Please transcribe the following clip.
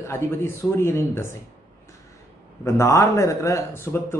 அதிபதி சூரியனின் தசை. இப்போ இந்த 6ல் இருக்கிற சுபத்துவ.